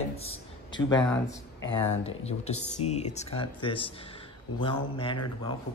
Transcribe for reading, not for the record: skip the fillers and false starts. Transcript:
Two baths, and you'll just see it's got this well-mannered, well